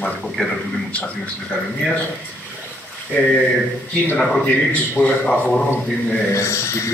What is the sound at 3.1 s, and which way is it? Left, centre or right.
Speech, left.